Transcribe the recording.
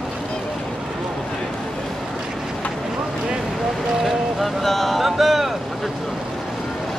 감사합니다. 감사합니다.